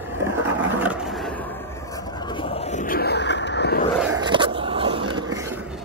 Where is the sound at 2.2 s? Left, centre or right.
Centre; by 3.8 s left.